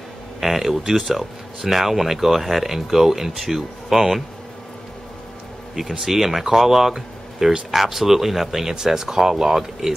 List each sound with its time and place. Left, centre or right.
0.4 s speech: centre
5.8 s speech: centre